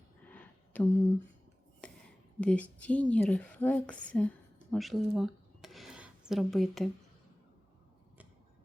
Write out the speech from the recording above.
Тому десь тіні, рефлекси можливо зробити.